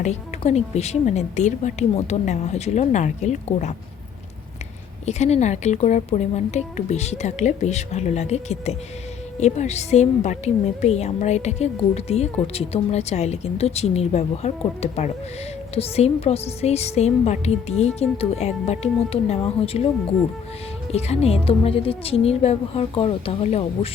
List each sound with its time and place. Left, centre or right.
0.0 s a woman's voice: left
5.0 s a woman's voice: left
20.9 s a woman's voice: left